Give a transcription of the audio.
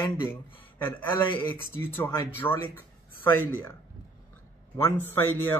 Landing at LAX due to hydraulic failure. One failure.